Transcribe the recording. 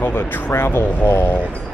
Called a travel hall.